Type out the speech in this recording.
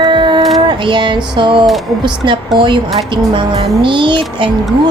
Ayan, so ubos na po yung ating mga meat and gulay.